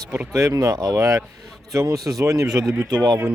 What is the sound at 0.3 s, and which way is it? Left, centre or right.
Speech, right.